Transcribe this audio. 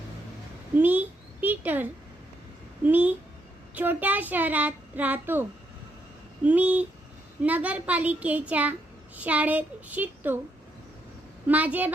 मी Peter. मी छोट्या शहरात राहतो. मी नगरपालिकेच्या शाळेत शिकतो. माझे.